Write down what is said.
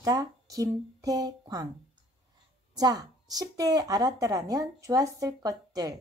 김태광. 자, 10대에 알았더라면 좋았을 것들.